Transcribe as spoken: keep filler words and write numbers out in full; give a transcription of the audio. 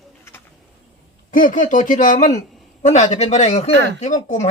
คือคือตัวคิดว่ามันมันอาจจะเป็นไปได้ก็คือ ที่วงกลม